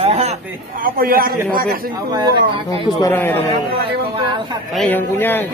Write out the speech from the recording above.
Apa ya? Ini mobil bagus barangnya, teman-teman. Saya yang punya.